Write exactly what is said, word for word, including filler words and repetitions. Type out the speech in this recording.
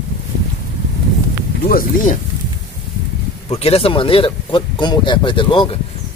Duas linhas, porque dessa maneira, como é a parede longa,